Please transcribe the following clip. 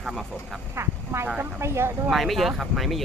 คาเหมาะสมครับ ค่ะ ไมล์ก็ไม่เยอะด้วย ไมล์ไม่เยอะครับไมล์ไม่เยอะ